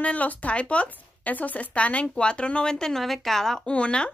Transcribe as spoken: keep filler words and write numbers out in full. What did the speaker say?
Los Tide Pods, esos están en cuatro noventa y nueve cada una.